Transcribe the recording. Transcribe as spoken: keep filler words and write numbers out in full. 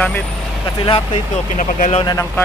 Gamit. Kasi lahat dito pinapagalaw na ng